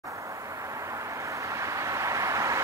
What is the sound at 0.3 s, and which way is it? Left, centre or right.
Vehicle, right.